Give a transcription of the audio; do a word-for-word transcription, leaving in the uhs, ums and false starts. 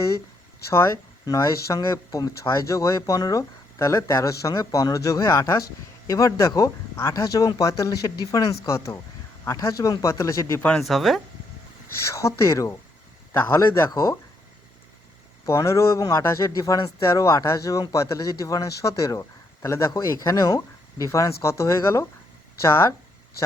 ছয়, নয়ের সঙ্গে ছয় যোগ হয়ে পনেরো, তাহলে তেরোর সঙ্গে পনেরো যোগ হয়ে আঠাশ। এবার দেখো আঠাশ এবং পঁয়তাল্লিশের ডিফারেন্স কত? আঠাশ এবং পঁয়তাল্লিশের ডিফারেন্স হবে সতেরো। তাহলে দেখো পনেরো এবং আঠাশের ডিফারেন্স তেরো, আঠাশ এবং পঁয়তাল্লিশের ডিফারেন্স সতেরো। তাহলে দেখো এখানেও ডিফারেন্স কত হয়ে গেল? চার।